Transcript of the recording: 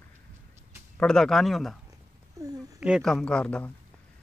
پڑھدا کائنی ہوندا؟ کے کم کردا؟